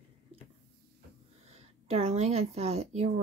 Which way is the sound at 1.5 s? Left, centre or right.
Right.